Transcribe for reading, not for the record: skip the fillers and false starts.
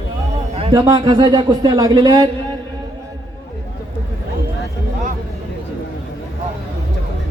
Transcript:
दमा खसाच्या कुस्त्या लागलेल्या आहेत.